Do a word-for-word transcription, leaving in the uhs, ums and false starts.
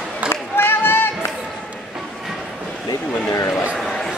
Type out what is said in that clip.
Maybe when they're like.